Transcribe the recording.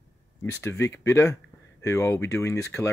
Mr. Vic Bitter, who I'll be doing this